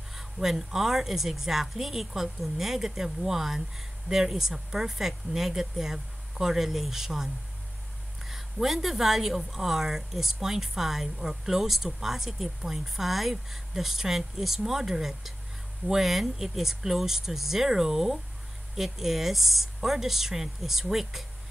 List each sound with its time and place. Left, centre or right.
0.1 s a woman's voice: centre
8.3 s a woman's voice: centre